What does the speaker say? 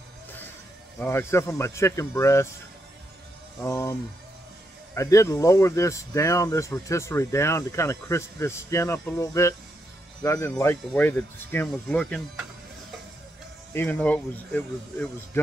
Except for my chicken breast. I did lower this down, this rotisserie down, to kind of crisp this skin up a little bit. I didn't like the way that the skin was looking, even though it was done.